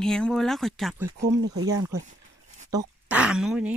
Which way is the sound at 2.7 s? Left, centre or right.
Centre.